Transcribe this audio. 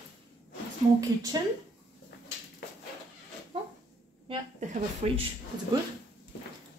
Small kitchen. Oh, yeah, they have a fridge. It's good.